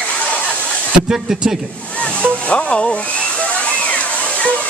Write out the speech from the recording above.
To pick the ticket. Uh-oh.